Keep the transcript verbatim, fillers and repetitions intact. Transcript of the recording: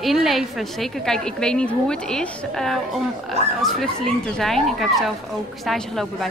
Inleven, zeker. Kijk, ik weet niet hoe het is uh, om uh, als vluchteling te zijn. Ik heb zelf ook stage gelopen bij